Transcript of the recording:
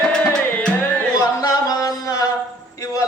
ఓ అన్నా మా అన్న ఇవాళ.